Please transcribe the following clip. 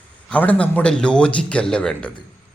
അവിടെ നമ്മുടെ ലോജിക്കല്ല വേണ്ടത്.